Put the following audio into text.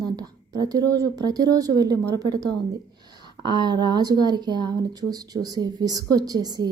ప్రతిరోజు ప్రతిరోజు వెళ్ళి మొరపెడుతూ ఉంది. ఆ రాజుగారికి ఆమెను చూసి చూసి విసుగొచ్చేసి.